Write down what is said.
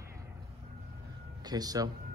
Okay, so.